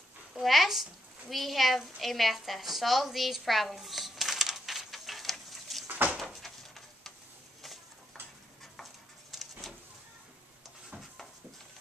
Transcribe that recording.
Last, we have a math test. Solve these problems.